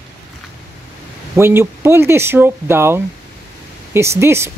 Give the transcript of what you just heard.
When you pull this rope down, is this